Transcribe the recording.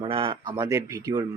আমরা আমাদের ভিডিওর।